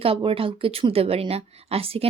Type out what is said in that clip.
কাপড়ে ঠাকুরকে ছুঁতে পারি না। আর সেখানে।